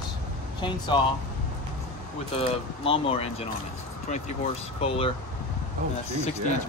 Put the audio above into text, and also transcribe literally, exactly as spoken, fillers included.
Chainsaw with a lawnmower engine on it. twenty-three horse Kohler. Oh, geez, sixty inch.